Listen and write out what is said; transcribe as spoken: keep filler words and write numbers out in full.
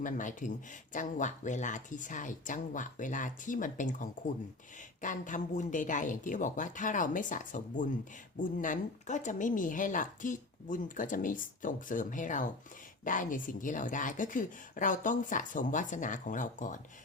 มันหมายถึงจังหวะเวลาที่ใช่ จังหวะเวลาที่มันเป็นของคุณ การทำบุญใด ๆ อย่างที่บอกว่าถ้าเราไม่สะสมบุญ บุญนั้นก็จะไม่มีให้ละที่บุญก็จะไม่ส่งเสริมให้เราได้ในสิ่งที่เราได้ก็คือเราต้องสะสมวาสนาของเราก่อน